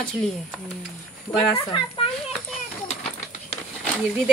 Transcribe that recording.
मछली है बड़ा सा। ये भी।